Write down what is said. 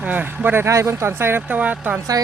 บ่ได้ถ่ายเบิ่งตอนใส่นะแต่ว่าตอนใส่